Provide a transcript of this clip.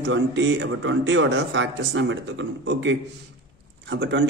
20. அப்போ 20ஓட ஃபேக்டர்ஸ் நம்ம எடுத்துக்கணும். ஓகே, அப்போ 20.